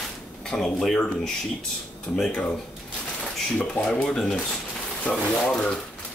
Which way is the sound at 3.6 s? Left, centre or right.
Left.